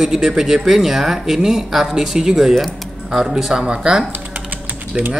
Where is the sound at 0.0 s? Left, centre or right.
Centre.